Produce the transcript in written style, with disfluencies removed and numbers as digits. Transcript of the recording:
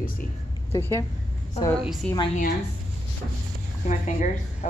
See. To here? So you see my hands? See my fingers? How